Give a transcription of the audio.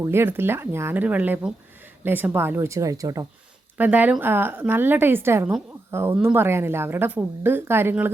പുള്ളി എടുത്തില്ല, ഞാനൊരു വെള്ളയപ്പവും ലേശം പാലും ഒഴിച്ച് കഴിച്ചോട്ടോ. അപ്പോൾ എന്തായാലും നല്ല ടേസ്റ്റായിരുന്നു, ഒന്നും പറയാനില്ല. അവരുടെ ഫുഡ് കാര്യങ്ങൾ.